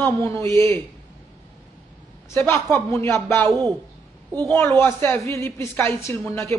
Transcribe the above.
Granmoun ou ye. Se pa kòb moun yo ap ba ou. Ou gon lwa w sèvi li plis ka itil moun nan ke.